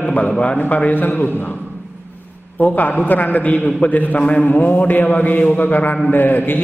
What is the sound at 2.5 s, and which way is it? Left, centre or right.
A man's voice, left.